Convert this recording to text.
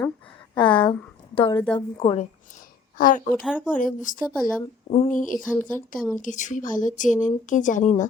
দরদাম করে। আর ওঠার পরে বুঝতে পারলাম উনি এখানকার তেমন কিছুই ভালো চেনেন কি জানি না।